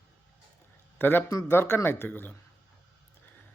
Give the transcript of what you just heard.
তাহলে আপনার দরকার নাই তো এগুলো।